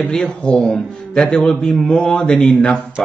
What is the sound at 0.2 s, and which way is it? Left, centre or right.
A man's voice, centre.